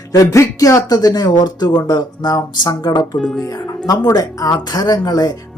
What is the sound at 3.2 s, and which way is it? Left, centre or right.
Speech, centre.